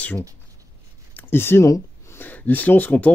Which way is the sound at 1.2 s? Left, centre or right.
Left.